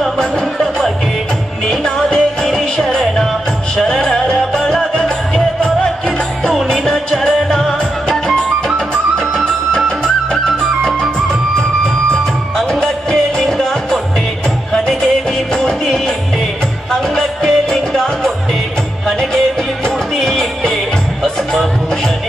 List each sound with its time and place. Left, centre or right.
0.0 s music: centre
6.5 s music: centre
10.3 s music: centre
12.8 s music: centre
15.5 s music: centre
20.2 s music: centre